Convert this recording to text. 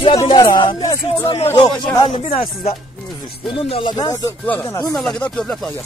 Deyə bilərəm. Yox, müəllim, bir dənə sizdə üzr istəyirəm. Bununla əlaqədar dövlət layihəsi.